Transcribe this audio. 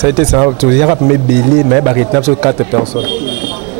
Toyaka pema ebele, mais baretenir biso 4 personnes.